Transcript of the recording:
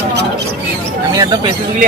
আমি একদম স্পেসিফিকলি।